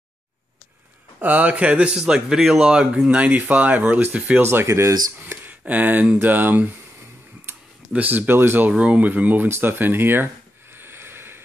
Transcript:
Okay, this is like Videolog 95, or at least it feels like it is. And this is Billy's old room. We've been moving stuff in here.